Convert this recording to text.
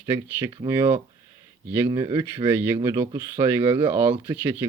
Çıkmıyor. 23 ve 29 sayıları 6 çekiliştir.